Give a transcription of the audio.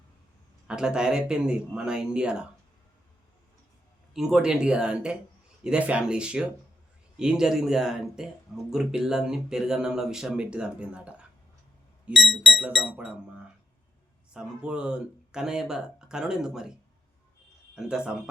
అట్లా తయారైపోయింది మన ఇండియాలో. ఇంకోటి ఏంటి కదా అంటే, ఇదే ఫ్యామిలీ ఇష్యూ. ఏం జరిగింది కదా అంటే, ముగ్గురు పిల్లల్ని పెరుగన్నంలో విషం పెట్టి చంపిందట. ఎందుకు అట్లా చంపడమ్మా? చంపు కనుడు ఎందుకు మరి అంత?